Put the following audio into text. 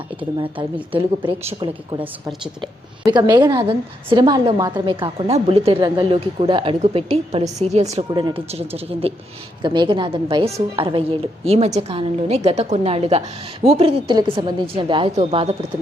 ఇతడు మన తెలుగు ప్రేక్షకులకి కూడా సుపరిచితుడే. ఇక మేఘనాథన్ సినిమాల్లో మాత్రమే కాకుండా బుల్లితెర రంగంలోకి కూడా అడుగుపెట్టి పలు సీరియల్స్లో కూడా నటించడం జరిగింది. ఇక మేఘనాథన్ వయసు 60 ఏళ్ళు. ఈ మధ్య కాలంలోనే గత కొన్నాళ్లుగా ఊపిరితిత్తులకు సంబంధించిన వ్యాధితో బాధపడుతున్న.